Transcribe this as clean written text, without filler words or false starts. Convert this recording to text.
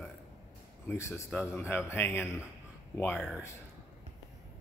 At least this doesn't have hanging wires.